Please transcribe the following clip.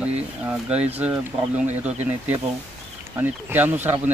गळीचं problem येतो की नाही ते पाहू आणि त्यानुसार आपण.